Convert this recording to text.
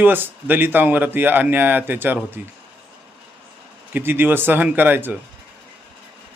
दिवस दलितांवरती अन्याय अत्याचार होतील? किती दिवस सहन करायचं?